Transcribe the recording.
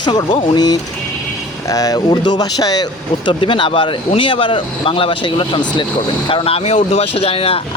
প্রশ্ন করব, উনি উর্দু ভাষায় উত্তর দিবেন, আবার উনি আবার বাংলা ভাষায় এগুলো ট্রান্সলেট করবেন, কারণ আমিও উর্দু ভাষা জানি না।